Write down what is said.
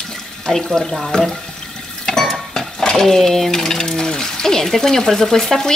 a ricordare. E niente, quindi ho preso questa qui.